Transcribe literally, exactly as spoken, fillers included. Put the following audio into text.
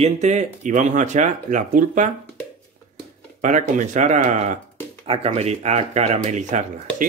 Y vamos a echar la pulpa para comenzar a, a, a caramelizarla, ¿sí?